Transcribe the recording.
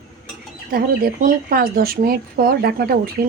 তাহলে দেখুন 5-10 মিনিট পর ঢাকনাটা উঠিয়ে।